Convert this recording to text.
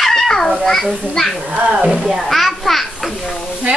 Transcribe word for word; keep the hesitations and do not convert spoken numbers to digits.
Oh, that goes in here. Oh, yeah. Papa.